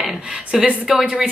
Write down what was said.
So this is going to